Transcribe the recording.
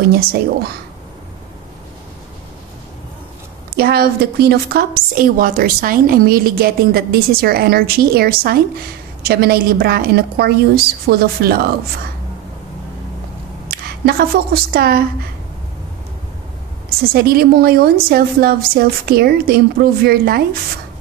Niya sa'yo. You have the Queen of Cups, a water sign. I'm really getting that this is your energy, air sign. Gemini, Libra, and Aquarius, full of love. Nakafocus ka sa sarili mo ngayon, self-love, self-care, to improve your life.